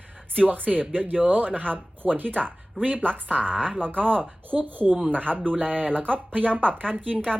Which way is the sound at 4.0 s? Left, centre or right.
Right.